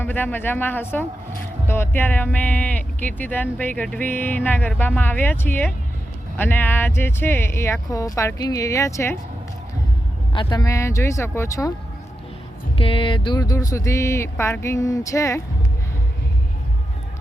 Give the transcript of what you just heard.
બધા મજામાં હશો? તો અત્યારે અમે કીર્તિદાનભાઈ ગઢવીના ગરબામાં આવ્યા છીએ અને આ જે છે એ આખો પાર્કિંગ એરિયા છે. આ તમે જોઈ શકો છો કે દૂર દૂર સુધી પાર્કિંગ છે.